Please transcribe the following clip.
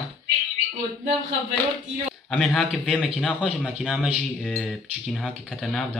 Gotina xeberot îro. Em ê niha vê mekîna xwe ji mekîna me jî piçikî niha kete nav de.